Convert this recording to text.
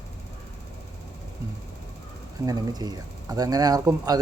അങ്ങനെ അങ്ങ് ചെയ്യുക. അതങ്ങനെ ആർക്കും അത്.